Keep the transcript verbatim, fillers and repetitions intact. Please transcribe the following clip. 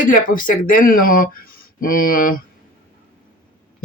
Для повсякденного м,